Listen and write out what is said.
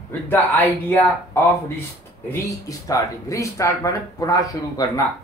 With the idea of restarting. Restart माने पुनः शुरू करना।